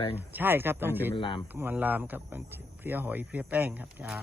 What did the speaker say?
ใช่ครับต้องฉีด มันลาม มันลามครับมันเพลี้ยหอยเพลี้ยแป้งครับยา